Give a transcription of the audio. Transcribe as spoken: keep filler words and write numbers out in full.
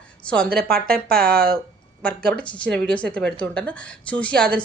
So అందులో part time work కాబట్టి చిన్న చిన్న వీడియోస్ అయితే పెడుతూ ఉంటాను. చూసి ఆదరి.